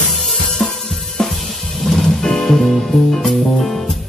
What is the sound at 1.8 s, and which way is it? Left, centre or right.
Music, centre.